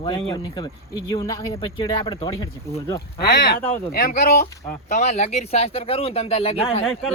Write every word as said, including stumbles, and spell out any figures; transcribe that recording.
કોઈને ખબર. એ જીવ નાખી દે પછી ચીડે આપણે દોડી હેડશે. ઉવ્વ, જો. હે, જાતા આવો તો. એમ કરો, હા. તમારે લગીર શાસ્ત્ર કરવું ને તમે તાર લગીર ના, નહીં.